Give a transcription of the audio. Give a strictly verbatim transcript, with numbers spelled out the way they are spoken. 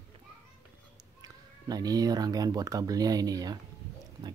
Nah, ini rangkaian buat kabelnya ini ya. Nah,